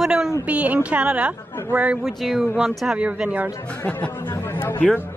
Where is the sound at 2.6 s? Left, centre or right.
Centre.